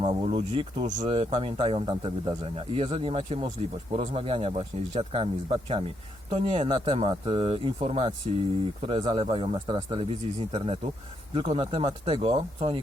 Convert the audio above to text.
Mało ludzi, którzy pamiętają tamte wydarzenia. I jeżeli macie możliwość porozmawiania właśnie z dziadkami, z babciami, to nie na temat informacji, które zalewają nas teraz z telewizji i z internetu, tylko na temat tego, co oni